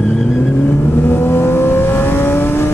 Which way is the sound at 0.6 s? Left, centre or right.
Left.